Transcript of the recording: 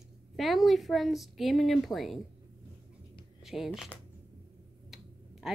Family, friends, gaming, and playing. Changed. I